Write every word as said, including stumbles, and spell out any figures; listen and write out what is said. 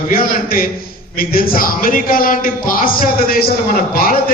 ద్రవ్యాలంటే మీకు తెలుసా, అమెరికా లాంటి పాశ్చాత్య దేశాలు మన భారతదేశ.